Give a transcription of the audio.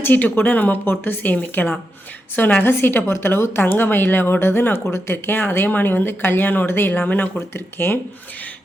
சீட்டு கூட நம்ம போட்டு சேமிக்கலாம். ஸோ நகை சீட்டை பொறுத்தளவு தங்க மயிலோடது நான் கொடுத்துருக்கேன். அதே மாதிரி வந்து கல்யாணோடது எல்லாமே நான் கொடுத்துருக்கேன்.